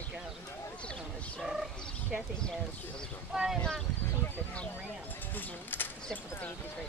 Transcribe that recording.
What you call it? Kathy has all teeth in one ram, except for the babies right.